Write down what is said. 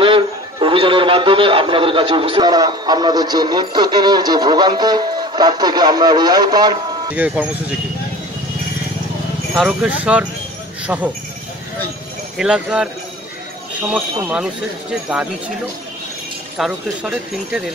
অভিযানের মাধ্যমে আপনাদের কাছে উপস্থিত। তারা আপনাদের যে নিত্যদিনের যে ভোগান্তি তার থেকে আপনারা রেহাই পান। কর্মসূচি কি? তারকেশ্বর সহ এলাকার সমস্ত মানুষের যে দাবি ছিল, তারকেশ্বরে তিনটে রেল।